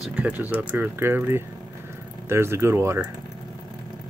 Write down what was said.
It catches up here with gravity. There's the good water.